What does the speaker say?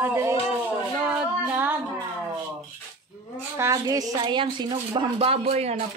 Diri sa sulod nag kagis sa iyang sinugbang baboy nga.